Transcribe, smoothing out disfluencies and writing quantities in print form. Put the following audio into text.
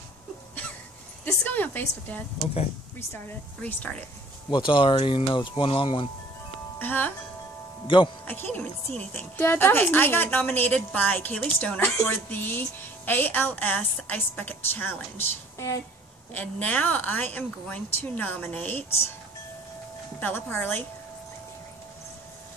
This is going on Facebook, Dad. Okay. Restart it. Restart it. Well, it's already, no, it's one long one. Huh? Go. I can't even see anything. Dad, that was me. I got nominated by Kaylee Stoner for the ALS Ice Bucket Challenge. And now I am going to nominate Bella Parley.